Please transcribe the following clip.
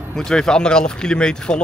Moeten we even 1,5 kilometer volle.